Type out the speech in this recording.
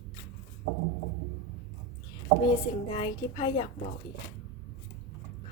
มีสิ่งใดที่ไพ่อยากบอกอีก?